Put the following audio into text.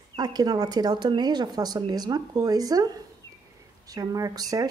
Aqui na lateral também já faço a mesma coisa. Já marco certinho.